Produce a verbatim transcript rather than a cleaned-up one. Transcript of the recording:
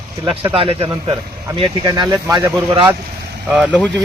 ते लक्षात आल्याच्या नंतर आम्ही या ठिकाणी आलेत. माझ्याबरोबर आज अ, लहुजी.